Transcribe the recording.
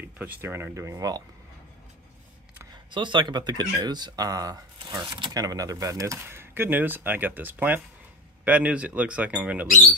Pushed through and are doing well. So let's talk about the good news, or kind of another bad news. Good news, I got this plant. Bad news, it looks like I'm going to lose